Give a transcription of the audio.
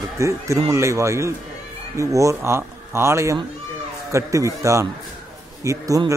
திருமுல்லைவாயில் ஓர் ஆலயம் கட்டுவித்தான். இத்தூண்கள்.